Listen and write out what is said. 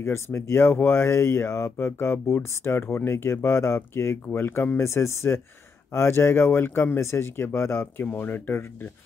Figures में दिया हुआ है। ये आपका बूट स्टार्ट होने के बाद आपके एक welcome message से आ जाएगा। Welcome message के बाद आपके मॉनिटर।